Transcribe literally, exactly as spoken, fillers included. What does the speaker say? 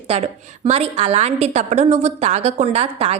చెప్తాడు. మరి అలాంటి తప్పుడు నువ్వు తాగకుండా తాగి.